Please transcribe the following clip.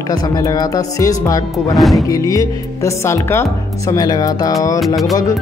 का समय लगा था। शेष भाग को बनाने के लिए 10 साल का समय लगा था और लगभग।